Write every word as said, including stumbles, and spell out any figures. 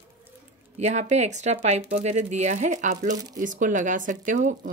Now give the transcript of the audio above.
यहाँ पे extra pipe वगैरह दिया है, आप लोग इसको लगा सकते हो।